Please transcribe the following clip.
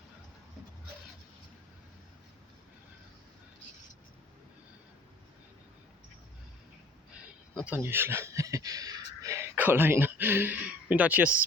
No to nieźle. Kolejna. Widać, jest.